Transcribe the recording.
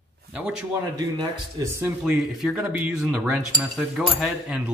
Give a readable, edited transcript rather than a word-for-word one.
Now what you want to do next is simply, if you're going to be using the wrench method, go ahead and